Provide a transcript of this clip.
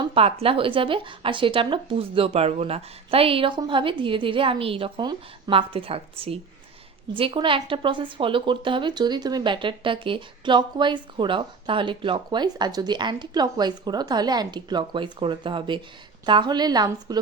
পাতলা হয়ে যাবে আর সেটা আমরা বুঝতেও পারবো না। তাই এইরকমভাবে ধীরে ধীরে আমি এইরকম মাখতে থাকছি। যে কোনো একটা প্রসেস ফলো করতে হবে। যদি তুমি ব্যাটারটাকে ক্লকওয়াইজ ঘোরাও তাহলে ক্লকওয়াইজ, আর যদি অ্যান্টি ক্লকওয়াইজ ঘোরাও তাহলে অ্যান্টি ক্লকওয়াইজ ঘোরাতে হবে, তাহলে লাম্পসগুলো।